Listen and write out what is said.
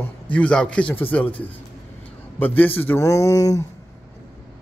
Use our kitchen facilities. But this is the room.